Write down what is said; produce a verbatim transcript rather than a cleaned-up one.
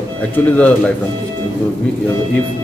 Actually, the lifeline. We, uh, if.